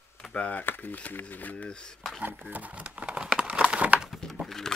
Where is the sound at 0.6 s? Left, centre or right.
Left.